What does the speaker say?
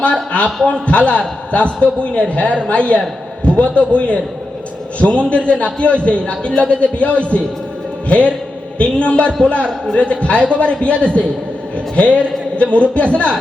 আমার আপন খালার চাস্তো বুইনের হ্যার মাইয়ার ফুফাতো বুইনের সুমন্দির যে নাতি হয়েছে, নাতির লগে যে বিয়া হয়েছে, হের 3 নম্বর পোলার যে খায় গোবারে বিয়া দিছে, হের যে মুরব্বী আছে না,